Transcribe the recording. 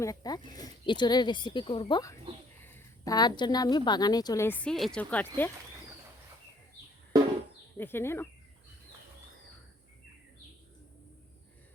একটা এঁচোড়ের রেসিপি করব, তার জন্য আমি বাগানে চলে এসেছি এঁচোড় কাটতে। দেখে নিন।